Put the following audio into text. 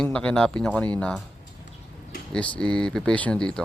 Link na kinopy nyo kanina is i-paste nyo dito.